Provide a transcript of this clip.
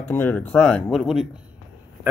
Committed a crime. What do you?